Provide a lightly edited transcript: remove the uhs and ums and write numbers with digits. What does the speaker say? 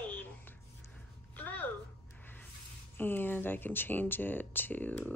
And I can change it to